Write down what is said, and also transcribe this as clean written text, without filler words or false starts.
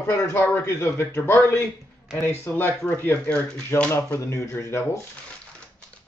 Predators Hot Rookies of Victor Bartley, and a select rookie of Eric Gelinas for the New Jersey Devils.